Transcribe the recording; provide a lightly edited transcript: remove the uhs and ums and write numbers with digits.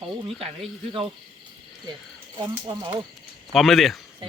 เอามีการเลยคือเขา เนี่ยออมเอา ออมเลยดิ